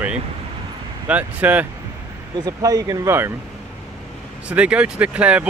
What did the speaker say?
That there's a plague in Rome, so they go to the